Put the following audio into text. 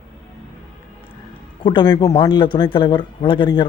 கூட்டமைப்பு மாநில துணைத் தலைவர் வழக்கறிஞர்.